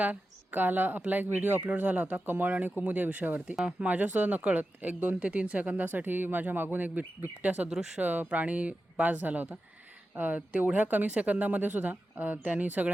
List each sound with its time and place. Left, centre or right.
0.0 s speech: right
7.7 s speech: centre
8.0 s speech: right